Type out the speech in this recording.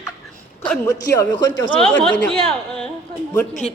คนหมดเขี้ยวเป็นคนเจ้าชู้ คนหมดเขี้ยว เออ คนหมดพิษ